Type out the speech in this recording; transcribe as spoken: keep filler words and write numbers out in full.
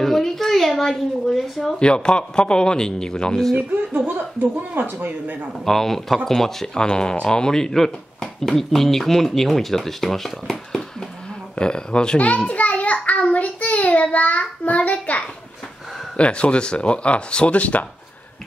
青森といえばリンゴでしょ。いや、パ、パパはニンニクなんですよ。ニンニクどこだ、どこの町が有名なの？あ、田子町。あの、青森のにニンニクも日本一だって知ってました。え、私はえ、違うよ。青森といえば丸かい。え、そうです。あ、そうでした。